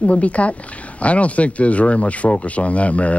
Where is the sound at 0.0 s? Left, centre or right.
Left.